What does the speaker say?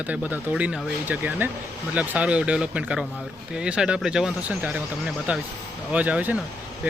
એ બધા તોડીને હવે એ જગ્યાને મતલબ સારું એવું ડેવલપમેન્ટ કરવામાં આવ્યું. તો એ સાઈડ આપણે જવાનું થશે ને ત્યારે હું તમને બતાવીશ. અવાજ આવે છે ને?